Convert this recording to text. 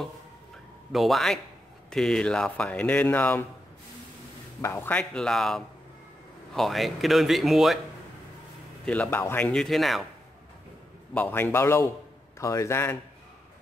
Đồ bãi thì là phải nên bảo khách là hỏi cái đơn vị mua ấy thì là bảo hành như thế nào, bảo hành bao lâu, thời gian.